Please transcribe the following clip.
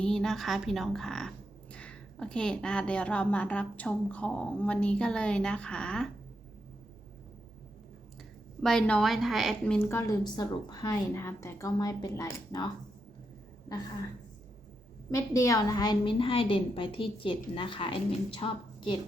นี้นะคะพี่น้องค่ะ โอเคนะคะเดี๋ยวเรามารับชมของวันนี้กันเลยนะคะ ใบน้อยนะคะแอดมินก็ลืมสรุปให้นะคะแต่ก็ไม่เป็นไรเนาะ นะคะ เม็ดเดียวนะคะแอดมินให้เด่นไปที่ 7 นะคะแอดมินชอบ 7